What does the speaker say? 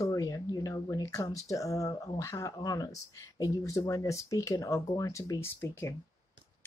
You know, when it comes to on high honors, and you was the one that's speaking or going to be speaking.